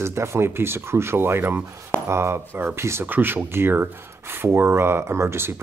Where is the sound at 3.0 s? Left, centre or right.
Right.